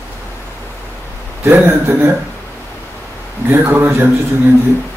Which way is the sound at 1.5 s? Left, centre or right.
Right.